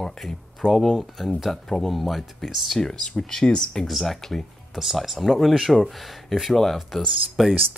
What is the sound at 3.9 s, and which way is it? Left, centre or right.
Speech, centre.